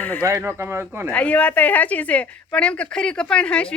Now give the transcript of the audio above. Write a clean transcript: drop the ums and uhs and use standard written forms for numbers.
ભાઈ નો કમાવે તો કોને? આ એ વાત સાચી છે, પણ એમ કે ખરી કપાણ હાંસવી.